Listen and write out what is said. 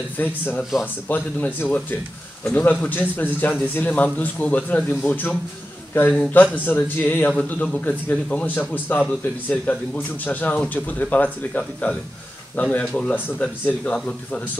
Perfect sănătoasă. Poate Dumnezeu orice. În urmă cu 15 ani de zile m-am dus cu o bătrână din Bucium, care din toată sărăcia ei a vândut o bucățică de pământ și a pus tablă pe biserica din Bucium și așa au început reparațiile capitale. La noi acolo, la Sfânta Biserică, la Plopii Fără.